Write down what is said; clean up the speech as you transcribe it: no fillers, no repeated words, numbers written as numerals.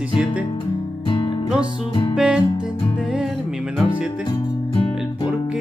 Si 7. No supe entender, mi menor 7, el por qué.